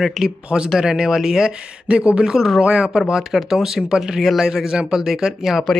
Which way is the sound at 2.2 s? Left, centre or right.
Centre.